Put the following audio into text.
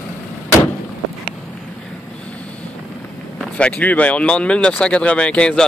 Fait que lui, ben, on demande 1995.